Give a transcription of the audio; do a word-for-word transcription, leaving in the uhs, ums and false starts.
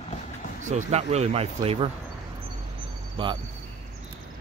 So it's not really my flavor, but.